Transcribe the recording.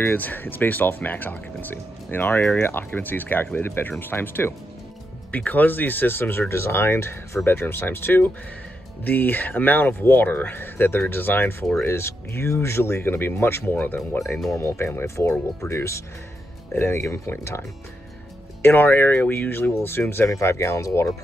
It's based off max occupancy. In our area, occupancy is calculated bedrooms times 2. Because these systems are designed for bedrooms times 2, the amount of water that they're designed for is usually going to be much more than what a normal family of 4 will produce at any given point in time. In our area, we usually will assume 75 gallons of water.